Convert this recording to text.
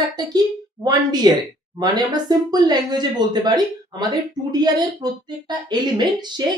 একটা কি 1D array, মানে আমরা সিম্পল ল্যাঙ্গুয়েজে বলতে পারি আমাদের 2D অ্যারের প্রত্যেকটা এলিমেন্ট সে